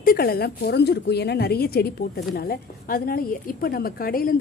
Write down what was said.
வித்துக்கள் எல்லாம் குறைஞ்சிருக்கும், ஏன்னா நிறைய செடி போட்டதுனால. அதனால இப்போ நம்ம கடையிலேருந்து